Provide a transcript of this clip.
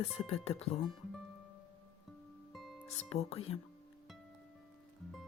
Себе теплом, спокоєм.